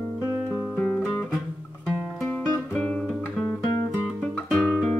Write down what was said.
(no speech)